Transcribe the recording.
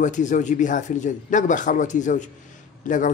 زوج بها في الجد، نەک بە خەڵوەتی زەوج لەگەڵ.